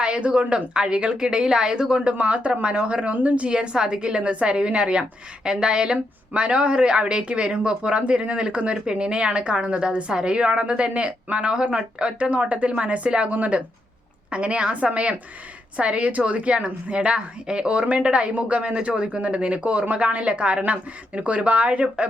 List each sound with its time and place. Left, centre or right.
0.0 s a woman's voice: right